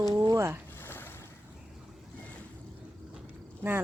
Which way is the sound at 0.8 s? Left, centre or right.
Left.